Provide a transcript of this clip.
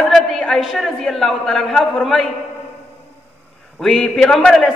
حضرت عائشہ رضی الله تعالی عنها فرمای وی پیغمبر علیه.